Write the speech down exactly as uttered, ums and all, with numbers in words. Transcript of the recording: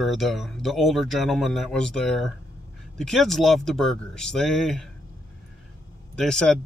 Or the, the older gentleman that was there. The kids loved the burgers. They, they said